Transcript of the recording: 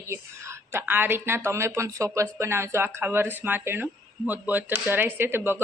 ગયો. તો આ રીતના તમે પણ ચોક્કસ બનાવજો આખા વર્ષ માટેનું મોત બોત જરાય છે તે બગડ.